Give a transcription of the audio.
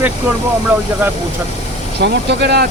করবো আমরা ওই জায়গায় পৌঁছাতে। সমর্থকেরা।